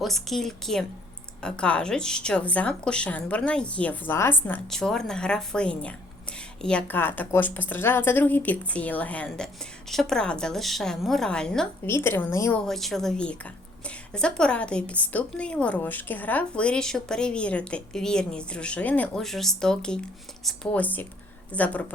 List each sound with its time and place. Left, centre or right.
0.0 s a woman's voice: centre